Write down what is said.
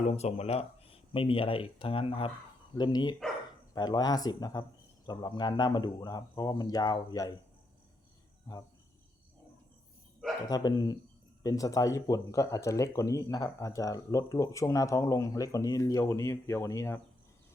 รวมส่งหมดแล้วไม่มีอะไรอีกทั้งนั้นนะครับ เล่มนี้ 850 นะครับสำหรับงานหน้ามาดูนะครับ เพราะว่ามันยาวใหญ่ นะครับ แต่ถ้าเป็นสไตล์ญี่ปุ่นก็อาจจะเล็กกว่านี้นะครับ อาจจะลดช่วงหน้าท้องลงเล็กกว่านี้เรียวกว่านี้เพียวกว่านี้นะครับ